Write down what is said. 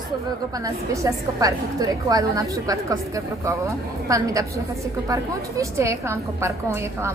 Przysłowiowego pana Zbysia z koparki, który kładł na przykład kostkę brukową. Pan mi da przejechać się koparką? Oczywiście jechałam koparką, jechałam.